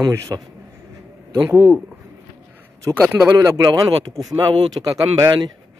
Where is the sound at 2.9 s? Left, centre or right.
Right.